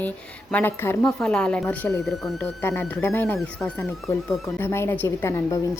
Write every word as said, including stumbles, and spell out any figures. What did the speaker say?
మన కర్మ ఫలాల విమర్శలు ఎదుర్కొంటూ తన దృఢమైన విశ్వాసాన్ని కోల్పోకుండా జీవితాన్ని అనుభవించి.